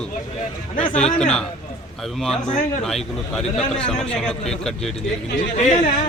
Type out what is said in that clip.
పెద్ద ఎత్తున అభిమానులు, నాయకులు, కార్యకర్తల సమక్షంలో కేక్ కట్ చేయడం జరిగింది.